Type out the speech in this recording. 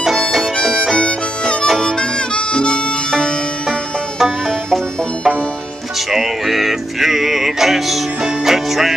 So if you miss the train.